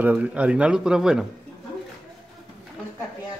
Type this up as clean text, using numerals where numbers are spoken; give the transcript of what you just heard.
Harinarlos por afuera. Ajá. Puedes capear.